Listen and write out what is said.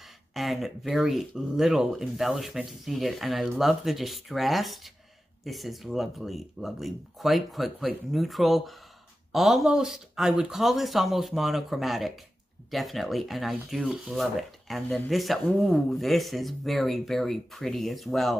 And very little embellishment is needed. And I love the distressed. This is lovely, lovely. Quite, quite, quite neutral. Almost, I would call this almost monochromatic. Definitely. And I do love it. And then this, ooh, this is very, very pretty as well.